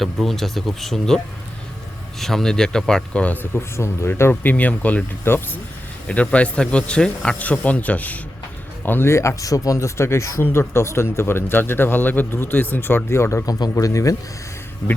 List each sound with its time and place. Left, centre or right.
0.0 s a man's voice: centre
3.4 s speech: left
4.2 s speech: left
5.2 s speech: left
6.1 s a man's voice: left
7.3 s speech: left
9.0 s speech: left
10.4 s speech: left
13.1 s speech: left
13.4 s speech: left